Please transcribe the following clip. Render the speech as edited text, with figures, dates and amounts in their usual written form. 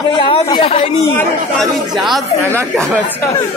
यहाँ भी है नहीं। अरे जा साला का बच्चा।